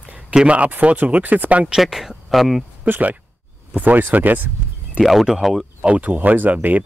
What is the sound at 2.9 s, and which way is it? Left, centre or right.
Speech, right.